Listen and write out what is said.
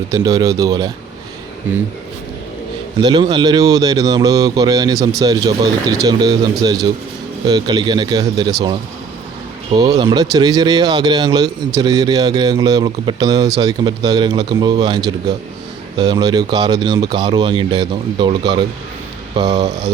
ഓരോരുത്തന്റെ ഓരോ ഇതുപോലെ. എന്തായാലും നല്ലൊരു ഇതായിരുന്നു. നമ്മൾ കുറേ നേരം സംസാരിച്ചു. അപ്പോൾ അത് തിരിച്ചങ്ങോട്ട് സംസാരിച്ചു. കളിക്കാനൊക്കെ ഇത് രസമാണ്. അപ്പോൾ നമ്മുടെ ചെറിയ ചെറിയ ആഗ്രഹങ്ങൾ നമുക്ക് പെട്ടെന്ന് സാധിക്കാൻ പറ്റാത്ത ആഗ്രഹങ്ങളൊക്കെ നമ്മൾ വാങ്ങിച്ചെടുക്കുക. അതായത് നമ്മളൊരു കാറ്, ഇതിന് മുമ്പ് കാറ് വാങ്ങിയിട്ടുണ്ടായിരുന്നു, ഡോൾ കാറ്. അപ്പോൾ അത്.